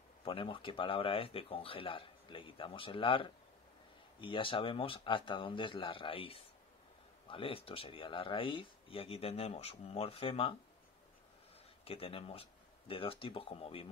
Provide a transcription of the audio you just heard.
Ponemos qué palabra es de congelar, le quitamos el lar y ya sabemos hasta dónde es la raíz, ¿vale? Esto sería la raíz y aquí tenemos un morfema que tenemos de dos tipos, como vimos.